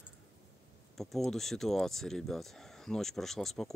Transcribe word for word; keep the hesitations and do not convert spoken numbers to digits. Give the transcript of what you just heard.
По поводу ситуации, ребят. Ночь прошла спокойно.